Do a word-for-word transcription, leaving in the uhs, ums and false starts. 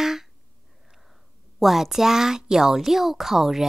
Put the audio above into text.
我家有六口人。